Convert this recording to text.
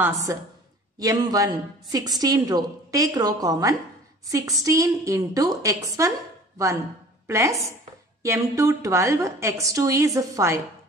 Mass M1 16 row, take row common, 16 into x1 1 plus M2 12, x2 is 5.